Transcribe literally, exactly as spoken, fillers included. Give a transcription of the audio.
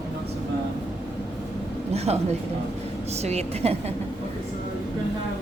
Also, ma'am. No, sweet. Okay, so you can have.